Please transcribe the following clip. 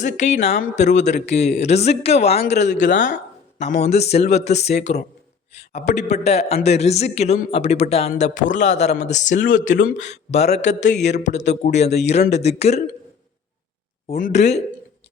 ரிசுக்கை நாம் பெறுவதற்கு, ரிசுக்கை வாங்குறதுக்கு தான் நாம் வந்து செல்வத்தை சேர்க்குறோம். அப்படிப்பட்ட அந்த ரிசுக்கிலும் அப்படிப்பட்ட அந்த பொருளாதாரம், அந்த செல்வத்திலும் பரக்கத்தை ஏற்படுத்தக்கூடிய அந்த இரண்டு திக்ர், ஒன்று.